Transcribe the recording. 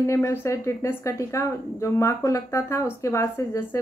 महीने में उसे टिटनेस का टीका जो माँ को लगता था, उसके बाद से जैसे।